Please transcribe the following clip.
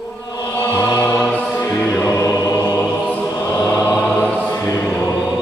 Axios, Axios.